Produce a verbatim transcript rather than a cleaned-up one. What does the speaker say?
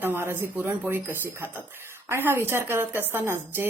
महाराज ही पुरणपोळी कशी खातात. आणि हा विचार करत असतानाच जे.